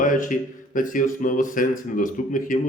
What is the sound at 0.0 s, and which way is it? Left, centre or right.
A man's voice, left.